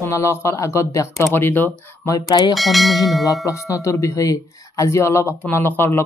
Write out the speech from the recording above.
আপোনালোকৰ আগত ব্যক্ত কৰিলোঁ। মই প্ৰায়ে সন্মুখীন হোৱা প্ৰশ্নটোৰ বিষয়ে আজি অলপ আপোনালোকৰ লগত।